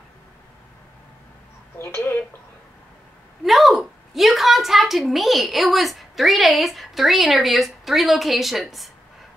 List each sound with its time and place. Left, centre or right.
1.8 s a woman's voice: left
3.4 s a woman's voice: centre